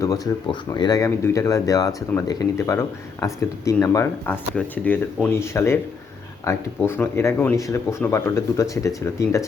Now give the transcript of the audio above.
বছরের প্রশ্ন। এর আগে আমি দুইটা ক্লাস দেওয়া আছে, তোমরা দেখে নিতে পারো। আজকে তো 3 নাম্বার, আজকে হচ্ছে 2019 সালের আরেকটি প্রশ্ন। এর আগে 19 সালের প্রশ্ন বাট ওটা দুটো ছেটে ছিল, তিনটা।